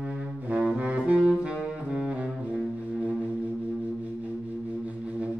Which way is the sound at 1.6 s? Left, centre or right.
Right.